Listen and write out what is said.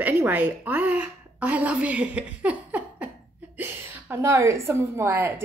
But anyway, I love it. I know some of my